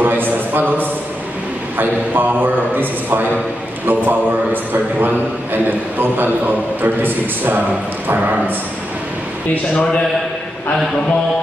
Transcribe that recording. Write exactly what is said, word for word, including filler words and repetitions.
As follows. High power of this is five, low power is thirty-one, and a total of thirty-six uh, firearms. Peace and order and promote.